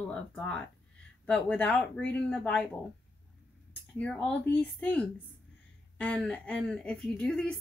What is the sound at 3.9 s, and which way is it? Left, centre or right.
Speech, centre.